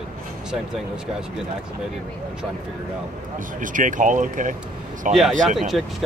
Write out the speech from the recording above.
Same thing, those guys are getting acclimated and trying to figure it out. Is Jake Hall okay? Yeah, I think Jake's got.